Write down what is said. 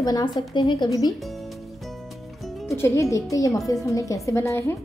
बना सकते हैं कभी भी। तो चलिए देखते हैं ये मफिन्स हमने कैसे बनाए हैं।